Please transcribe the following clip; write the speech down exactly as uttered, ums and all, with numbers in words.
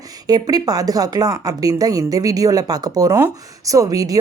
எப்படி பாதுகாக்கலாம் அப்படின்னு தான் இந்த வீடியோவில் பார்க்க போகிறோம். So video.